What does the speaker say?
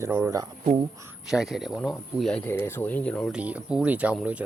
ကျွန်တော်တို့ဒါအပူရိုက်ခဲ့တယ်ပေါ့နော်အပူရိုက်ခဲ့တယ်ဆိုရင်ကျွန်တော်တို့ဒီအပူတွေကြောင့်မလို့ကျွန်